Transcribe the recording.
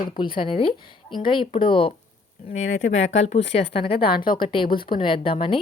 పులుసు అనేది. ఇంకా ఇప్పుడు నేనైతే మేకాల పులుసు చేస్తాను కదా, దాంట్లో ఒక టేబుల్ స్పూన్ వేద్దామని.